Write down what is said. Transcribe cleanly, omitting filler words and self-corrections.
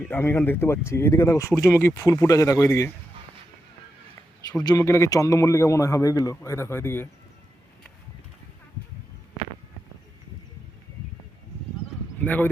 আমি এখানে দেখতে পাচ্ছি। এদিকে দেখো সূর্যমুখী ফুল ফুটে আছে, দেখো এদিকে সূর্যমুখী নাকি চন্দ্রমল্লিকা মনে হয় হবে এগুলো। এই দেখো এদিকে দেখো।